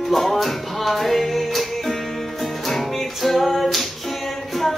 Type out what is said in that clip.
ปลอดภัย มีเธอที่เคียงข้าง